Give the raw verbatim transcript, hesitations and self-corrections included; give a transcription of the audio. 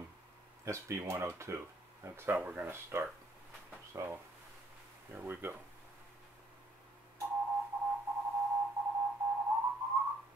S B one oh two. That's how we're gonna start. So here we go.